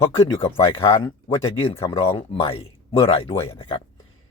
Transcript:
เพราะขึ้นอยู่กับฝ่ายค้านว่าจะยื่นคำร้องใหม่เมื่อไหร่ด้วยนะครับ